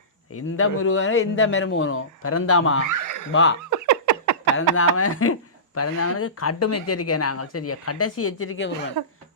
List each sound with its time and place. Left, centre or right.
0.3 s speech: left
2.8 s speech: right
3.3 s speech: left
3.7 s a sound: right
4.8 s speech: left
9.0 s speech: right